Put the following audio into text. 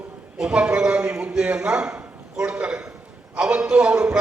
ಉಪ ಪ್ರಧಾನಿ ಹುದ್ದೆಯನ್ನ ಕೊಡ್ತಾರೆ. ಅವತ್ತು ಅವರು.